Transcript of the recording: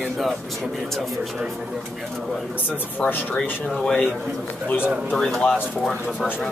End up, it's going to be a tough first round for whoever we have to play. A sense of frustration the way losing three of the last four into the first round.